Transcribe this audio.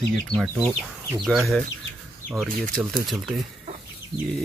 ये टमाटो उगा है और ये चलते चलते ये।